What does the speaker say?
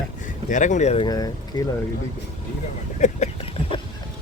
இறக்க முடியாதுங்க, கீழே இடிக்கும்.